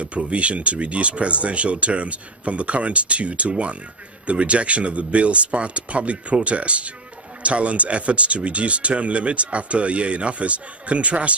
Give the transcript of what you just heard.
A provision to reduce presidential terms from the current 2 to 1. The rejection of the bill sparked public protest. Talon's efforts to reduce term limits after a year in office contrast.